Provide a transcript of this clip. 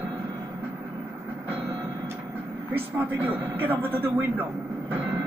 He spotted you! Get over to the window!